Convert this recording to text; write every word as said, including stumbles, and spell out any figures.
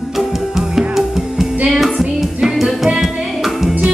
Oh, yeah. Dance me through the panic.